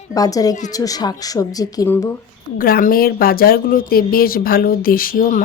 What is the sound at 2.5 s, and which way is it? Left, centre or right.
Speech, left.